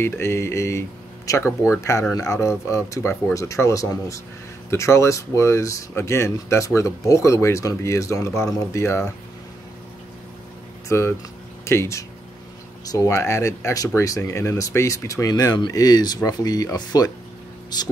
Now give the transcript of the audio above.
A checkerboard pattern out of 2x4s, a trellis almost. The trellis was, again, that's where the bulk of the weight is going to be, is on the bottom of the cage. So I added extra bracing, and then the space between them is roughly a foot.